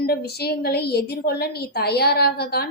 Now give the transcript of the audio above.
விஷயங்களை எதிர்கொள்ள நீ தயாராக தான்.